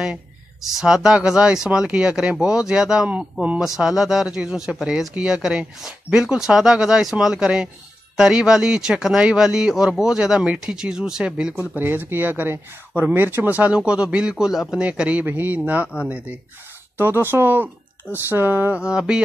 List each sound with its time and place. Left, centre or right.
0.0 s a sound: centre
0.7 s speech: centre
11.8 s speech: right
13.6 s a man's voice: centre
14.9 s speech: centre
16.9 s speech: right
18.8 s speech: centre